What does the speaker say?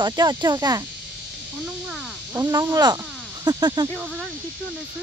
Cho cả. Bóng nông lọ.